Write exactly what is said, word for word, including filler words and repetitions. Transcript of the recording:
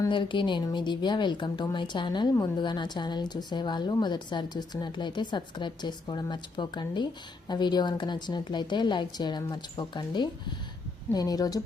అందరికీ నేను మీ దివ్య. Welcome to my channel. ముందుగా నా ఛానల్ని చూసేవాళ్ళు మొదటిసారి చూస్తున్నట్లయితే సబ్స్క్రైబ్ చేసుకోవడం మర్చిపోకండి. నా వీడియో కనుక నచ్చినట్లయితే లైక్ చేయడం మర్చిపోకండి. నేను ఈరోజు